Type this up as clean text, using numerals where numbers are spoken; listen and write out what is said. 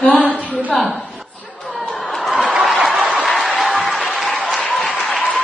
와, 대박.